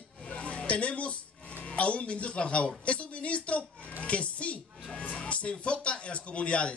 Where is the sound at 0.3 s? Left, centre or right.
Left.